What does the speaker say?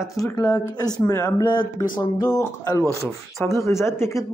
اترك لك اسم العملات بصندوق الوصف. صديقي إذا انت كنت.